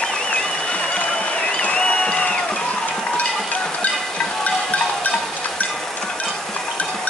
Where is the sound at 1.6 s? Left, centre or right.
Left.